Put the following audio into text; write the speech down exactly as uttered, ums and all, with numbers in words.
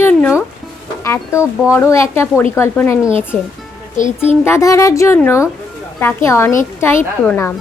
জন্য এত বড় একটা পরিকল্পনা নিয়েছেন। এই চিন্তাধারার জন্য তাকে অনেকটাই প্রণাম।